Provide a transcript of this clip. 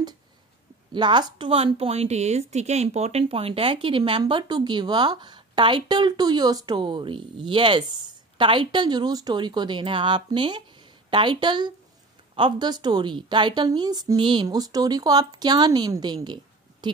Last one point is, ठीक है, important point है कि remember to give a title to your story. Yes, title जरूर story को देना है आपने। Title of the story, title means name, उस स्टोरी को आप क्या नेम देंगे। ठीक।